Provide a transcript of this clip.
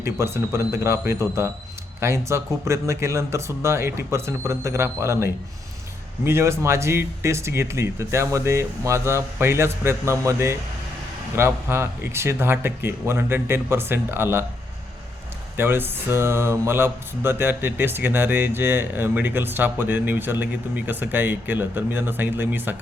80%पर्यंत graph येत होता. काहींचा खूप प्रयत्न केल्यानंतरसुद्धा 80%पर्यंत ग्राफ आला नाही. मी ज्यावेळेस माझी टेस्ट घेतली तर त्यामध्ये माझा पहिल्याच प्रयत्नामध्ये ग्राफ हा 110%, 110% आला. त्यावेळेस मला सुद्धा त्या टेस्ट घेणारे जे मेडिकल स्टाफ होते त्यांनी विचारलं की तुम्ही कसं काय केलं, तर मी त्यांना सांगितलं मी सकाळी.